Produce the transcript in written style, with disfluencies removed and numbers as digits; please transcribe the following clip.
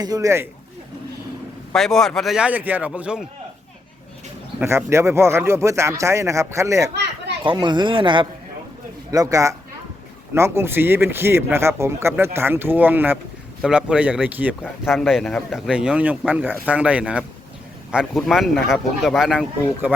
อยู่เรื่อย ไปบ่ฮอดพัทยาจักเทียดอกเบิ่งทรง นะครับ เดี๋ยวไปพ้อกันอยู่อำเภอสามชัยนะครับ คันแรกของมือฮื้อนะครับ แล้วก็ น้องกรุงศรีเป็นคีบนะครับ ผมกับน้ำถังทวงนะครับ สำหรับผู้ใดอยากได้คีบก็สั่งได้นะครับ อยากได้ยกมันก็สั่งได้นะครับ ผานขุดมันนะครับ ผมกระบะนางปูกระบะ